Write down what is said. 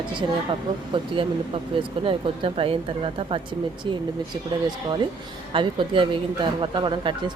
పచ్చిశనగపప్పు, కొద్దిగా మినపప్పు వేసుకొని అవి కొంచెం ఫ్రై అయిన తర్వాత పచ్చిమిర్చి, ఎండుమిర్చి కూడా వేసుకోవాలి. అవి కొద్దిగా వేగిన తర్వాత మనం కట్ చేసి.